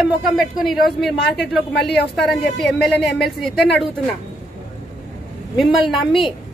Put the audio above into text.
ముఖం పెట్టుకుని ఈ రోజు మీరు మార్కెట్లోకి మళ్ళీ వస్తారని చెప్పి ఎమ్మెల్యేని ఎమ్మెల్సీ ఇద్దరిని అడుగుతున్నా. మిమ్మల్ని నమ్మి.